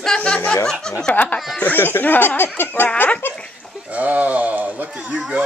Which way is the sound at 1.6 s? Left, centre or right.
Left.